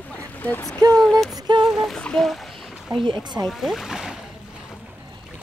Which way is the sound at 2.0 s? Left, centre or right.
Centre.